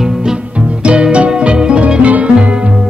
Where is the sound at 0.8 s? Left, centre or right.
Right.